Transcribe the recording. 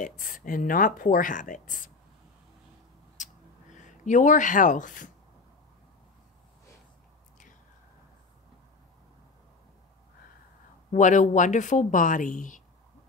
And not poor habits. Your health. What a wonderful body.